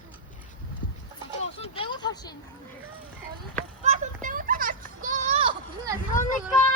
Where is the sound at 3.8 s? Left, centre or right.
Right.